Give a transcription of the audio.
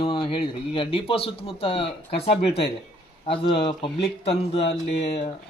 ನೀವು ಹೇಳಿದ್ರಿ, ಈಗ ಡಿಪೋ ಸುತ್ತಮುತ್ತ ಕಸ ಬೀಳ್ತಾ ಇದೆ, ಅದು ಪಬ್ಲಿಕ್ ತಂದು ಅಲ್ಲಿ.